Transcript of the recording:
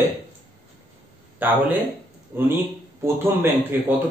তাহলে উনি প্রথম ব্যাংক থেকে কত